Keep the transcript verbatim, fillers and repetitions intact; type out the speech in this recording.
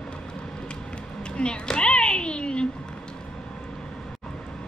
Never mind.